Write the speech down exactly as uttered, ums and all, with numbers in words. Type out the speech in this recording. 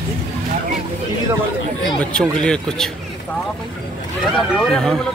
बच्चों के लिए कुछ यहाँ।